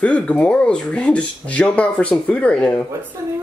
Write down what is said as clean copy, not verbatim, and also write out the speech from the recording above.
Food. Gamora is ready to just jump out for some food right now. What's the name?